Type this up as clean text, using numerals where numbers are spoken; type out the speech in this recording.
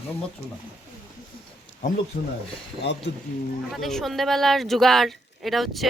मत सुना, हम लोग सुना है आप तो। আমাদের সন্ধেবেলার জোগাড় এটা হচ্ছে।